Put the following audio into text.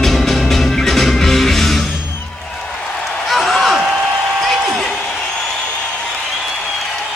Uh-huh. Thank you.